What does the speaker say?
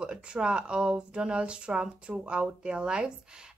Donald Trump throughout their lives.